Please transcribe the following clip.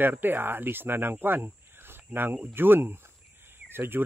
Duterte aalis na ng June. Sa July.